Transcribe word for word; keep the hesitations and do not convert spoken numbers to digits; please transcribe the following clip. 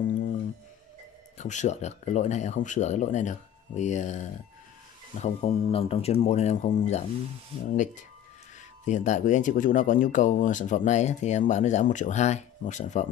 Không sửa được cái lỗi này, em không sửa cái lỗi này được vì nó không không nằm trong chuyên môn nên em không dám nghịch. Thì hiện tại quý anh chị cô chú nào có nhu cầu sản phẩm này thì em bán với giá một triệu hai một sản phẩm.